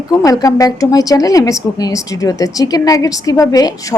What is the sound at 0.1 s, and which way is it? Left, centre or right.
A woman's voice, centre.